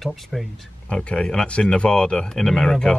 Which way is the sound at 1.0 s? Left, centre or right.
Left.